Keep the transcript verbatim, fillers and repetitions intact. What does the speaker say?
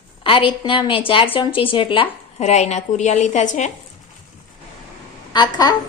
આ રીતના મેં ચાર ચમચી જેટલા રાઈના કુરિયા લીધા છે. આખા.